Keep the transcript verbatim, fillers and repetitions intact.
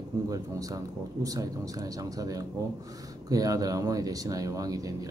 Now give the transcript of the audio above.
궁궐 동산 곧 우사의 동산에 장사되었고 그의 아들 아몬이 대신하여 왕이 되니라.